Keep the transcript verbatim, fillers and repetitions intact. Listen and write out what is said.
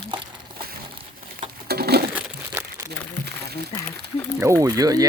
เดี๋ยวได้ขาหลวงตา โอ้เยอะแยะ